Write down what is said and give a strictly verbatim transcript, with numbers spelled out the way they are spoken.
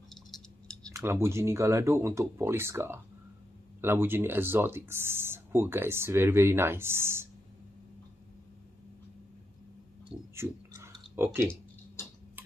Lamborghini Gallardo untuk police car. Lamborghini Exotics. Oh guys, very very nice. Okay.